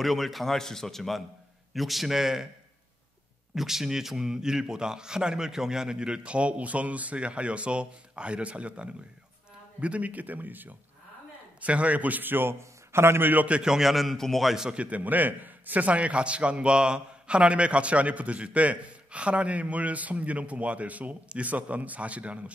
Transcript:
어려움을 당할 수 있었지만 육신이 죽는 일보다 하나님을 경외하는 일을 더 우선시하여서 아이를 살렸다는 거예요. 믿음이 있기 때문이죠. 생각해 보십시오. 하나님을 이렇게 경외하는 부모가 있었기 때문에 세상의 가치관과 하나님의 가치관이 부딪힐 때 하나님을 섬기는 부모가 될 수 있었던 사실이라는 것입니다.